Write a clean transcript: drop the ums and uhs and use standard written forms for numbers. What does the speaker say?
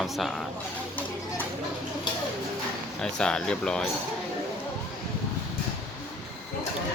สะอาด ให้สะอาดเรียบร้อย